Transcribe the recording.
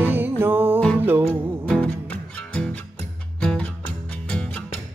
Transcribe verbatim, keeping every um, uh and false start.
No load.